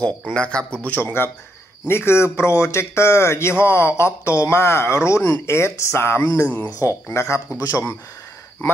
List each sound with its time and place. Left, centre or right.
0.3 s speech: centre
0.8 s a man's voice: left